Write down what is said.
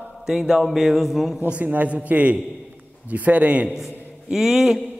Tem que dar os mesmos números com sinais o quê? Diferentes. E